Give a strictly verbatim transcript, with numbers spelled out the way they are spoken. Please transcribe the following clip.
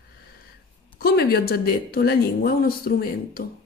Come vi ho già detto, la lingua è uno strumento.